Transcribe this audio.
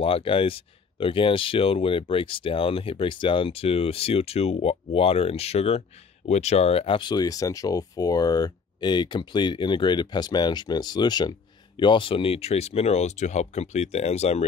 Lot, guys. The OrganiShield, when it breaks down to CO2, water, and sugar, which are absolutely essential for a complete integrated pest management solution. You also need trace minerals to help complete the enzyme.